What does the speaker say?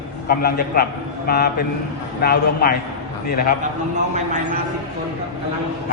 กำลังจะกลับมาเป็นดาวดวงใหม่นี่แหละครับ กับน้องๆใหม่ๆมา10 คนครับกำลัง